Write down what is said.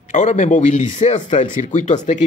Ahora me movilicé hasta el circuito Azteca.